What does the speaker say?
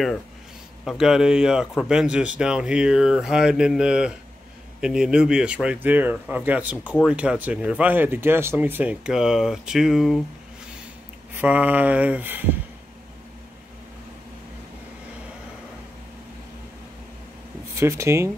I've got a Kribensis down here hiding in the Anubias right there. I've got some Cory cats in here. If I had to guess, let me think. 2, 5, 15?